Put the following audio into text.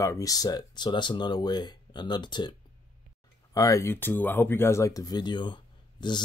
Got reset. So that's another way, another tip. All right, YouTube, I hope you guys liked the video. This